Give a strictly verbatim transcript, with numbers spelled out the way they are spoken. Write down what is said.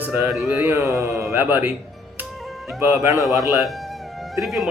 பேசுகிற, நீ வரையும் வியாபாரி, இப்போ பேனர் வரல, திருப்பியும்.